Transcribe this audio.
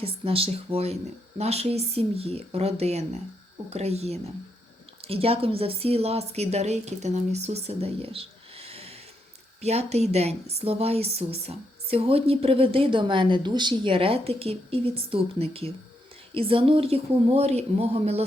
Наших воїнів, нашої сім'ї, родини, України. І дякуємо за всі ласки і дари, які Ти нам, Ісусе, даєш. П'ятий день. Слова Ісуса. Сьогодні приведи до мене душі єретиків і відступників, і занур їх у морі мого милосердя.